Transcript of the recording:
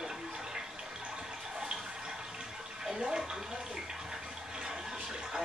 And no, it wasn't. Actually,